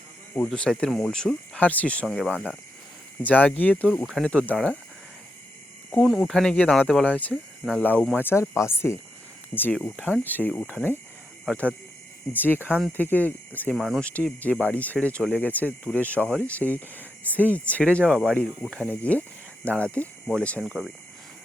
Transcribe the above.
উর্দু সাহিত্যের মূল সুর ফার্সির সঙ্গে বাঁধা। যা গিয়ে তোর উঠানে তোর দাঁড়া, কোন উঠানে গিয়ে দাঁড়াতে বলা হয়েছে? না লাউ মাচার পাশে যে উঠান সেই উঠানে, অর্থাৎ যেখান থেকে সেই মানুষটি যে বাড়ি ছেড়ে চলে গেছে দূরের শহরে, সেই ছেড়ে যাওয়া বাড়ির উঠানে গিয়ে দাঁড়াতে বলেছেন কবি।